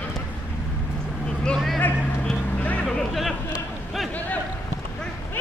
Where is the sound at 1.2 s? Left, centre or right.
Centre.